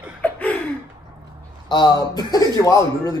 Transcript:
Wow, you're really